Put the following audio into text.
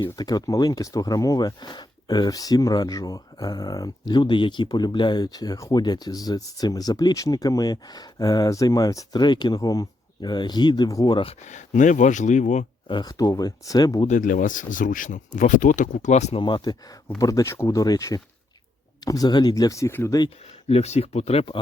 Таке от маленьке 100-грамове, всім раджу. Люди, які полюбляють, ходять з цими заплічниками, займаються трекінгом, гіди в горах. Неважливо, хто ви, це буде для вас зручно. В авто таку класно мати, в бардачку, до речі. Взагалі для всіх людей, для всіх потреб.